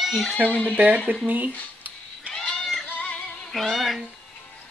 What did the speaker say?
You coming to bed with me? Hi.